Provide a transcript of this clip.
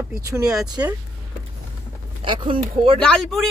পিছনে আছে। এখন ভোর। ডালপুরি।